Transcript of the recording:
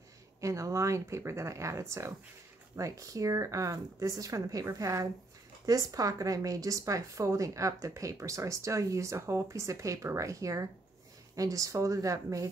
and the lined paper that I added. So like here, this is from the paper pad. This pocket I made just by folding up the paper. So I still used a whole piece of paper right here and just folded it up, made